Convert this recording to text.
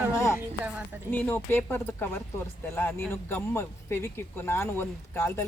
ನೀನು ಪೇಪರ್ದು ಕವರ್ ತೋರಿಸ್ದಲ್ಲ, ನೀನು ಗಮ್ ಫೆವಿಕ್ವಿಕ್, ನಾನು ಒಂದು ಕಾಲದಲ್ಲಿ.